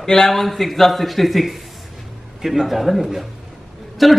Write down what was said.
11 6 66। कितना ज्यादा नहीं हो गया? चलो।